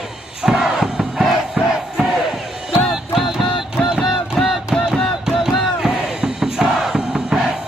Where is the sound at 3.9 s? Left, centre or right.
Centre.